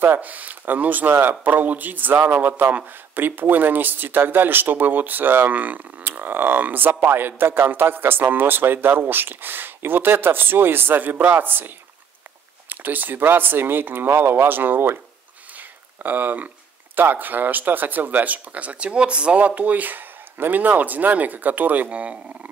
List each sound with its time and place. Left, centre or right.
0.2 s a man's voice: right
16.0 s a man's voice: right